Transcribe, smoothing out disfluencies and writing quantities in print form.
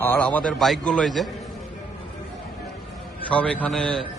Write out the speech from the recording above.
আর আমাদের বাইকগুলো এই যে সব এখানে।